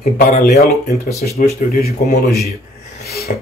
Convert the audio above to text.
Um paralelo entre essas duas teorias de cohomologia.